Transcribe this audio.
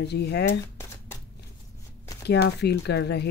है, क्या फील कर रहे।